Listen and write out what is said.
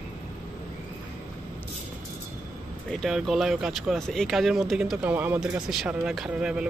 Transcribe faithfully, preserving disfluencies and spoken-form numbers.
এটার গলায়ও কাজ করা আছে। এই কাজের মধ্যে কিন্তু আমাদের কাছে সারারা ঘাড়ারা অ্যাভেলেবল।